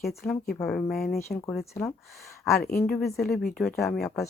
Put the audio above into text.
দেখিয়েছিলাম কীভাবে ম্যারিনেশন করেছিলাম। আর ইন্ডিভিজুয়ালি ভিডিওটা আমি আপনার